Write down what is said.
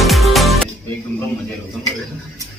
एकदम ब्रह्मचारी होतो ना बरं.